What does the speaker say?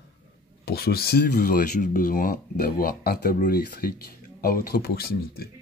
Pour ceci, vous aurez juste besoin d'avoir un tableau électrique à votre proximité.